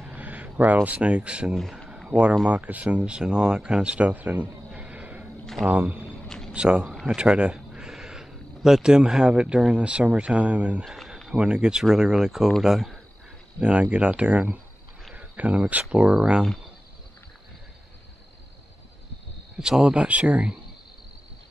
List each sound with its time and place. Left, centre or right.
0.0 s speech: right
1.5 s speech: centre
2.0 s speech: centre
4.6 s a sound: centre
5.7 s speech: right
6.2 s a sound: centre
6.5 s speech: centre
7.2 s a sound: centre
9.8 s speech: centre
10.9 s a sound: centre
11.3 s speech: centre
13.6 s speech: centre
19.5 s speech: centre